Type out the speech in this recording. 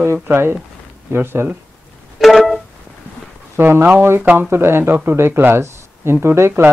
You try yourself. So now we come to the end of today's class. In today's class,